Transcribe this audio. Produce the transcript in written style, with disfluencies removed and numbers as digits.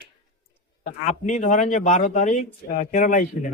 তা আপনি ধরেন যে 12 তারিখ কেরালায় ছিলেন।